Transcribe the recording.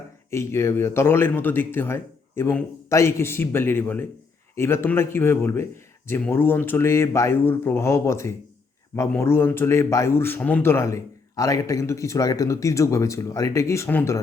এই তরোয়ালের মতো দেখতে হয় এবং তাই একে শিব ব্যালিয়ারি বলে। এইবার তোমরা কীভাবে বলবে যে মরু অঞ্চলে বায়ুর প্রবাহ পথে বা মরু অঞ্চলে বায়ুর সমান্তরালে, আর আগেরটা কিন্তু কি ছিল, আগেরটা কিন্তু তির্যকভাবে ছিল, আর এটা কি সমান্তরাল।